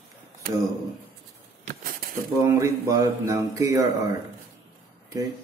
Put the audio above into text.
So, ito po ang reed valve ng KRR. Okay.